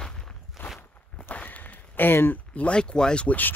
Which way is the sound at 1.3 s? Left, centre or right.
Left.